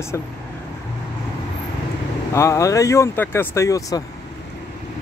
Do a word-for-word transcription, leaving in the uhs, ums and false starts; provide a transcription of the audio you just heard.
А район так и остается.